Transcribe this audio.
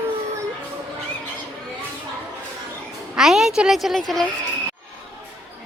আয় আয়, চলে চলে চলে।